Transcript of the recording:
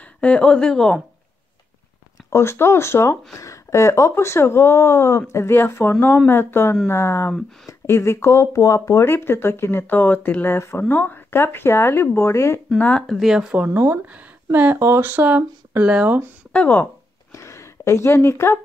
οδηγό. Ωστόσο, όπως εγώ διαφωνώ με τον ειδικό που απορρίπτει το κινητό τηλέφωνο, κάποιοι άλλοι μπορεί να διαφωνούν με όσα λέω εγώ. Γενικά